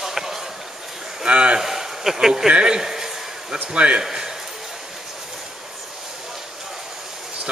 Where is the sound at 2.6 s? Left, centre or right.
Right.